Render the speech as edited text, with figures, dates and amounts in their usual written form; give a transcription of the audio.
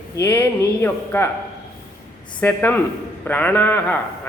ఏ నీ యొక్క, శతం ప్రాణాహ.